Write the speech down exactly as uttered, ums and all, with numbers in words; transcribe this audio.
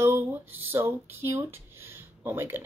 So, so cute. Oh my goodness.